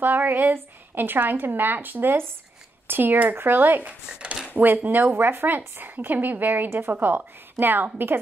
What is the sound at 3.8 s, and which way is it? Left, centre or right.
Speech, centre.